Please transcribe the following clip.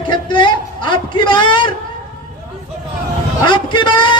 ক্ষেত্রে আপকি বার, আপকি বার।